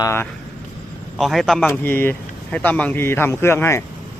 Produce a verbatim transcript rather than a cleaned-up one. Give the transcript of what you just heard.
เอาให้ตั้มบางพี ให้ตั้มบางพีทำเครื่องให้